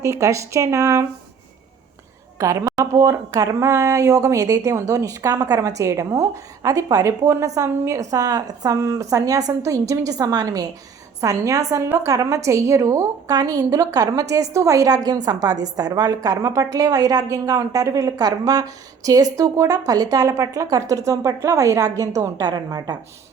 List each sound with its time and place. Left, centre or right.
0.0 s speech: right
2.4 s a woman's voice: right
5.3 s a woman's voice: right